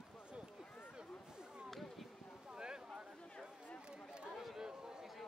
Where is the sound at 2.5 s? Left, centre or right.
Centre.